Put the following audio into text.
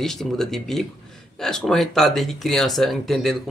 Muda de bico. Mas como a gente está desde criança entendendo como